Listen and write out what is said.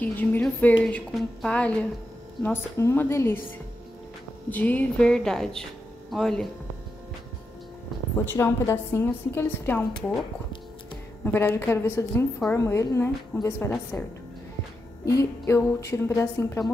De milho verde com palha, nossa, uma delícia. De verdade. Olha. Vou tirar um pedacinho assim que ele esfriar um pouco. Na verdade, eu quero ver se eu desenformo ele, né? Vamos ver se vai dar certo. E eu tiro um pedacinho pra mostrar.